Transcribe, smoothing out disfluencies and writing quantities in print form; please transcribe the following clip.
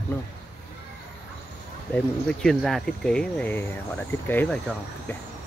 Luôn. Đây những cái chuyên gia thiết kế về, họ đã thiết kế vào cho cực đẹp.